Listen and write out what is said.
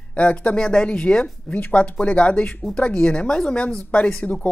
Que também é da LG, 24 polegadas UltraGear, né? Mais ou menos parecido com